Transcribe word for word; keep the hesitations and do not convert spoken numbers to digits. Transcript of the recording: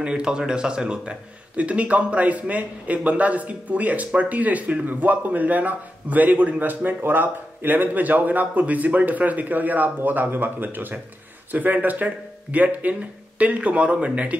eight thousand ऐसा cell होता है। तो इतनी कम प्राइस में एक बंदा जिसकी पूरी एक्सपर्टीज है इस फील्ड में वो आपको मिल जाए ना, very good investment. और आप इलेवेंथ में जाओगे ना, आपको विजिबल डिफरेंस दिखेगा कि यार आप बहुत आगे बाकी बच्चों से। So if you are interested, get in till tomorrow midnight.